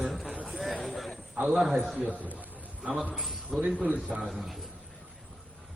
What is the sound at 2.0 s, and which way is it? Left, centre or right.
Speech, right.